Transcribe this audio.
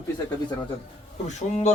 Piece একটা বিছানা চাদর, খুব সুন্দর।